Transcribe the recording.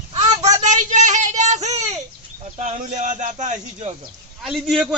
આ બધાઈ જો હેડ્યા છે. અટાણું લેવા જાતા હશી જો. આ લીધી એક.